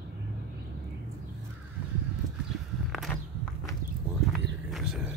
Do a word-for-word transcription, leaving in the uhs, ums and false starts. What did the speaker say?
What year is it?